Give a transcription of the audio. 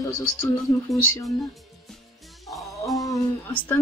Los dos tonos no funciona. Oh, hasta.